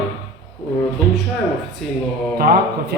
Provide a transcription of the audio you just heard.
Долучаємо офіційно. Так,